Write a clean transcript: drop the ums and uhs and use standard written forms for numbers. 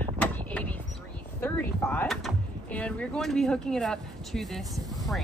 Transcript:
The 8335, and we're going to be hooking it up to this crane.